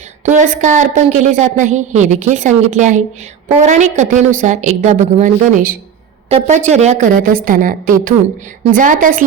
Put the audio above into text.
तुळस का अर्पण केली जात नाही हे देखील सांगितले आहे. पौराणिक कथेनुसार एकदा भगवान गणेश तपश्चर्या करत असताना तेथून जात असले.